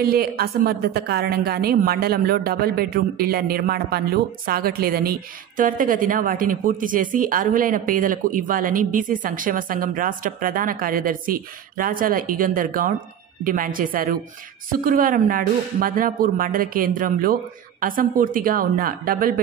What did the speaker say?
MLA అసమర్థత కారణంగానే మండలంలో డబుల్ బెడ్రూమ్ ఇళ్ల నిర్మాణ పనులు సాగట్లేదని, త్వరితగతిన వాటిని పూర్తి చేసి అర్హులైన పేదలకు ఇవ్వాలని బీసీ సంక్షేమ సంఘం రాష్ట్ర ప్రధాన కార్యదర్శి రాచాల యుగంధర్ గౌడ్ డిమాండ్ చేశారు. శుక్రవారం నాడు మదనాపూర్ మండల కేంద్రంలో అసంపూర్తిగా ఉన్న డబుల్